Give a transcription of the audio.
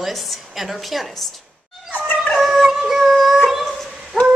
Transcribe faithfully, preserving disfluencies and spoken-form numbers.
And our pianist.